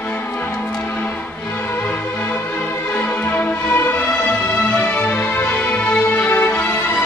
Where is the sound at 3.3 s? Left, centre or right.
Left.